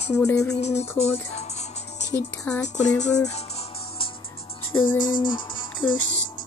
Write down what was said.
Whatever you want to call it, JTAC, whatever. So then go.